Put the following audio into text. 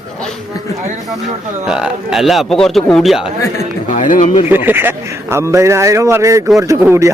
അല്ല, അപ്പൊ കുറച്ച് കൂടിയാ. 50,000 പറഞ്ഞ കുറച്ച് കൂടിയാ.